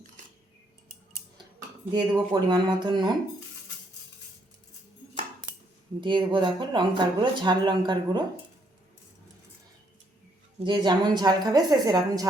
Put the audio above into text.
দিয়ে দেবো পরিমাণ মতো নুন। দিয়ে দেবো দেখো লঙ্কার গুঁড়ো, ঝাল লঙ্কার গুঁড়ো। যে যেমন ঝাল খাবে সে সেরকম ঝাল।